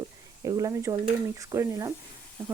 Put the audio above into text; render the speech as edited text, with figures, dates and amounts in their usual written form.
এগুলো আমি জল দিয়ে মিক্স করে নিলাম। এখন।